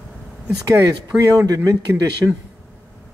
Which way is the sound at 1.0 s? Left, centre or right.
Right.